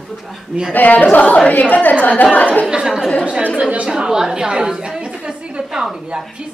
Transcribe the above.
对啊，如果后轮也跟着转的话，就整个刮掉了。所以这个是一个道理啦。其实。